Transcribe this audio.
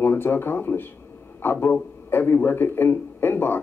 Wanted to accomplish. I broke every record in boxing.